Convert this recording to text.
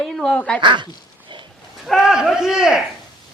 એનું હવે કાંઈ. આ ડોશી.